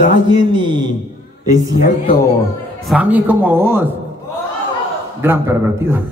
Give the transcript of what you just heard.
¿Verdad, Jenny? Es cierto. Sammy es como vos. Gran pervertido.